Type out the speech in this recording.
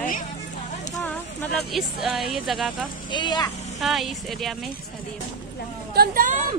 हाँ, मतलब इस ये जगह का एरिया। हाँ, इस एरिया में शादी है।